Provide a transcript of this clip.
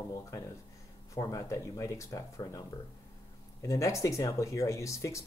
Kind of format that you might expect for a number. In the next example here, I use fixed